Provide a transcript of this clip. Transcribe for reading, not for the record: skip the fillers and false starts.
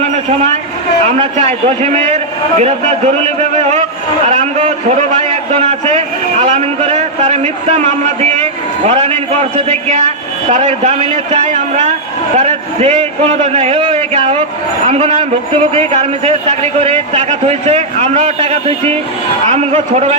সময় আমরা চাই দোষী মেয়ের গ্রেপ্তার জরুরিভাবে হোক। আর আমগো ছোট ভাই একজন আছে আলামিন করে, তার মিথ্যা মামলা দিয়ে হয়রানি করছে দেখিয়া তার জামিনে চাই আমরা। তার যে কোনো ধরনের হেও এ হোক, আমগো নামে ভুক্তভোগী গার্মেন্টসে চাকরি করে টাকা থইছে, আমরাও টাকা থইছি। আমগো ছোট ভাই।